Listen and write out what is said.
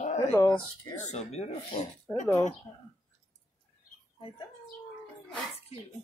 Hello. So beautiful. Hello. That's cute.